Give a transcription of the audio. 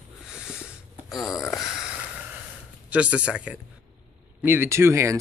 Just a second. Need the two hands.